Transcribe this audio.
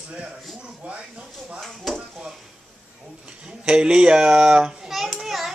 Hey, Leah.